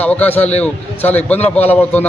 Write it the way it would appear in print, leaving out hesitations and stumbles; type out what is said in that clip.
అవకాశాలు లేవు, చాలా ఇబ్బందుల పాల్పడుతున్నాం.